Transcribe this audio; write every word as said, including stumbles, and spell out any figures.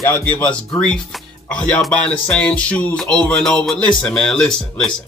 Y'all give us grief. Oh, y'all buying the same shoes over and over. Listen, man, listen, listen.